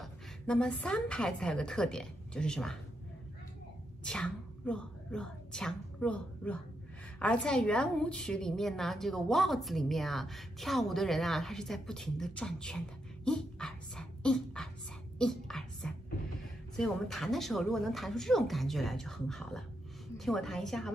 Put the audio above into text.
那么三拍子还有个特点就是什么？强弱弱强弱弱。而在圆舞曲里面呢，这个 waltz 里面啊，跳舞的人啊，他是在不停的转圈的，一二三，一二三，一二三。所以我们弹的时候，如果能弹出这种感觉来，就很好了。听我弹一下好吗？